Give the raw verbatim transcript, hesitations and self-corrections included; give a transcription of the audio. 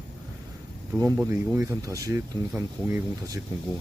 물건번호 이공이삼 다시 공삼공이공 다시 공구.